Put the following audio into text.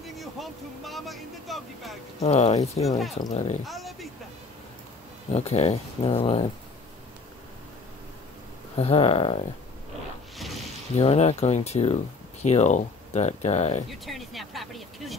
You home to mama in the doggy bag. Oh, he's healing somebody. Okay, never mind. Haha. You are not going to heal that guy. Your turn is now property of Kunin.